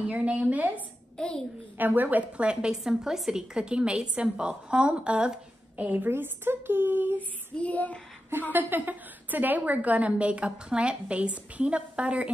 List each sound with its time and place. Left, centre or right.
0.1 s a woman's voice: right
1.1 s a child's voice: centre
1.8 s a woman's voice: right
2.3 s a woman's voice: right
2.8 s a woman's voice: centre
3.5 s a woman's voice: right
5.8 s a woman's voice: right
6.0 s speech: right
7.2 s female singing: left
8.3 s a woman's voice: right